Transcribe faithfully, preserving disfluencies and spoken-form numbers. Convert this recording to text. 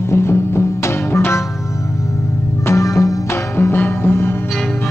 (no speech)